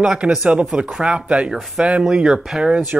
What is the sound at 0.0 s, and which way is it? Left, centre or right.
Speech, centre.